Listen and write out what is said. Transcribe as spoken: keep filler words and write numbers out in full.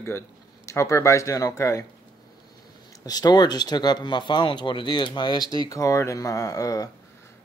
Good. Hope everybody's doing okay. The storage is took up in my phone's what it is. My S D card and my uh,